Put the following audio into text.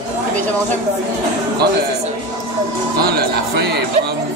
Ok, ben, j'ai mangé un petit. Prends la fin est vraiment.